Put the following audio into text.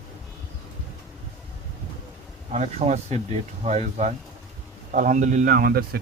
অনেক সময় set date হয়ে যায়। আলহামদুলিল্লাহ আমাদের সেট।